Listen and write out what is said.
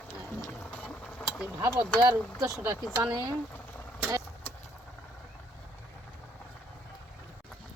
এই ভাপত দেওয়ার উদ্দেশ্যটা কি জানেন?